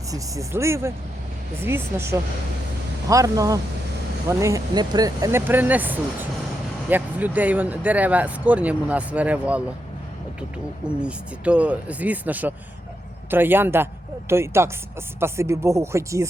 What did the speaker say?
Ці всі зливи, звісно, що гарного вони не принесуть. Як в людей вон, дерева з корнем у нас виривало тут у місті, то звісно, що троянда, то і так, спасибі Богу, хоч її.